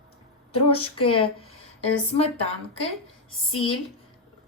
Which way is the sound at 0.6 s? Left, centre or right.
Centre.